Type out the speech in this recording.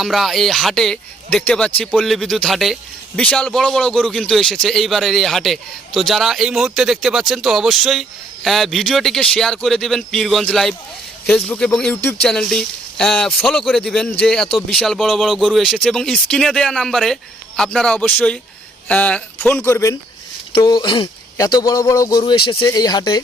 আমরা এই হাটে দেখতে পাচ্ছি পল্লী বিদ্যুৎ হাটে বিশাল বড় বড় গরু কিন্তু এসেছে এইবারের এই হাটে। তো যারা এই মুহূর্তে দেখতে পাচ্ছেন তো অবশ্যই ভিডিওটিকে শেয়ার করে দিবেন, পীরগঞ্জ লাইভ ফেসবুক এবং ইউটিউব চ্যানেলটি ফলো করে দিবেন যে এত বিশাল বড় বড় গরু এসেছে, এবং স্ক্রিনে দেওয়া নাম্বারে আপনারা অবশ্যই ফোন করবেন। তো এত বড় বড় গরু এসেছে এই হাটে।